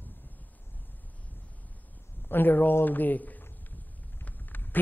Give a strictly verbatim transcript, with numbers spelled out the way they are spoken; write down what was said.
Under all the